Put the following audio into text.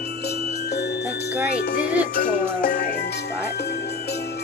That's great. This is a cool little hiding spot.